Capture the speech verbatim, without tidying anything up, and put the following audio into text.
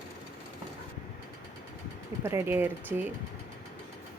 இப்போ ரெடி ஆயிடுச்சு.